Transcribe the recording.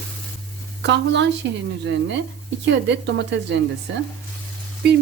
Kavrulan şehriyenin üzerine 2 adet domates rendesi, 1